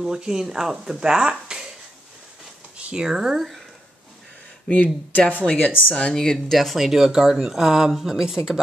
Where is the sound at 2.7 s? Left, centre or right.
Centre.